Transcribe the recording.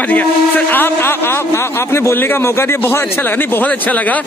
गया सर, आपने बोलने का मौका दिया, बहुत अच्छा लगा। नहीं, बहुत अच्छा लगा।